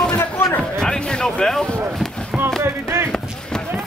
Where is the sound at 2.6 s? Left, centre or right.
Right.